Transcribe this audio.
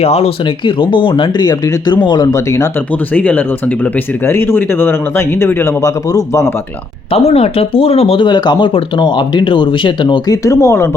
ஆலோசனைக்கு ரொம்பவும் நன்றி அப்படின்னு திருமாவளவன் பார்த்தீங்கன்னா தற்போது செய்தியாளர்கள் சந்திப்பில் பேசியிருக்காரு. இது குறித்த விவரங்களை தான் இந்த வீடியோ நம்ம பார்க்க போறோம். வாங்க பார்க்கலாம். தமிழ்நாட்டில் பூரண மதுவிலக்கு அமல்படுத்தணும் அப்படின்ற ஒரு விஷயத்தை நோக்கி திருமாவளவன்.